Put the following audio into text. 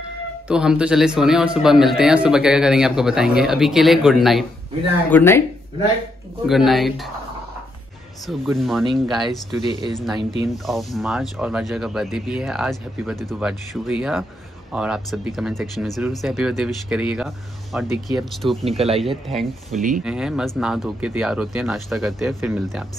तो हम तो चले सोने और सुबह मिलते हैं। सुबह क्या क्या करेंगे आपको बताएंगे। अभी के लिए good night. Good night, good night. So good morning guys, today is 19th of March और वाजा का बर्थडे भी है आज। Happy birthday to वाजू भैया। और आप सब भी कमेंट सेक्शन में ज़रूर से happy birthday wish करिएगा। और देखिए अब धूप निकल आई है थैंकफुली। हैं मस्त नहा धो के तैयार होते हैं, नाश्ता करते हैं, फिर मिलते हैं आपसे।